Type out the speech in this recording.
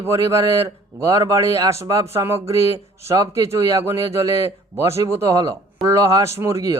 পরিবারের ঘর বাড়ি আসবাব সামগ্রী সব কিছুই আগুনে জ্বলে ভস্মীভূত হল। হাঁস মুরগিও।